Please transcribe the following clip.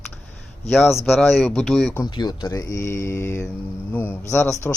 Я збираю, будую комп'ютери і, ну, зараз трошки.